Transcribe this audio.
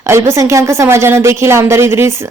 अल्पसंख्याक समाजानं देखील आमदार इद्रिस.